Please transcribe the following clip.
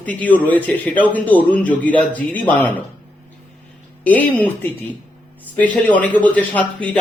মূর্তিটিও রয়েছে, সেটাও কিন্তু অরুণ যোগীরাজজিরই বানানো। এই মূর্তিটি স্পেশালি অনেকে বলছে 7 ফিট।